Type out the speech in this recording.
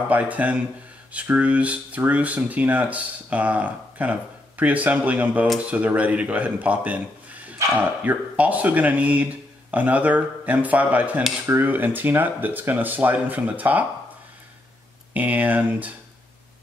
5x10 screws through some T-nuts, kind of pre-assembling them both so they're ready to go ahead and pop in. You're also going to need another M5x10 screw and T-nut that's going to slide in from the top. And